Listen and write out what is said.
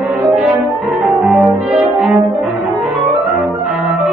(no speech)